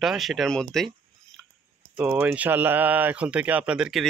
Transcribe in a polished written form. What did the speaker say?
সেটার মধ্যেই। তো ইনশাআল্লাহ এখন থেকে আপনাদেরকে।